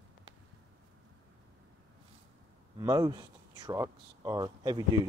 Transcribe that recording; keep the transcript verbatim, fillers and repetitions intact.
Most trucks are heavy duty.